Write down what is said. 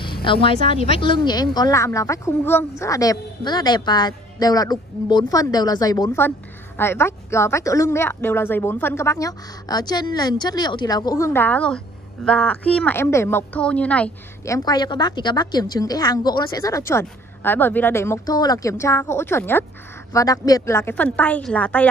Ngoài ra thì vách lưng thì em có làm là vách khung gương rất là đẹp, rất là đẹp và đều là đục 4 phân, đều là dày 4 phân. Đấy, vách tựa lưng đấy ạ, đều là dày 4 phân các bác nhé. Trên nền chất liệu thì là gỗ hương đá rồi. Và khi mà em để mộc thô như này thì em quay cho các bác thì các bác kiểm chứng cái hàng gỗ nó sẽ rất là chuẩn. Đấy, bởi vì là để mộc thô là kiểm tra gỗ chuẩn nhất. Và đặc biệt là cái phần tay là tay.